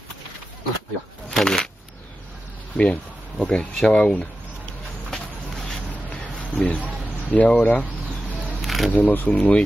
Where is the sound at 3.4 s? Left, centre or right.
Left.